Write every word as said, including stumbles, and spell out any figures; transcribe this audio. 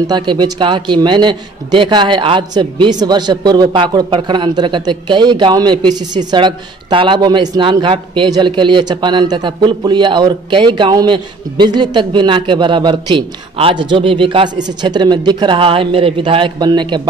जनता के बीच कहा कि मैंने देखा है आज से बीस वर्ष पूर्व पाकुड़ प्रखंड अंतर्गत कई गांव में पीसीसी सड़क, तालाबों में स्नान घाट, पेयजल के लिए चपानल तथा पुल पुलिया और कई गांवों में बिजली तक भी ना के बराबर थी। आज जो भी विकास इस क्षेत्र में दिख रहा है मेरे विधायक बनने के बाद।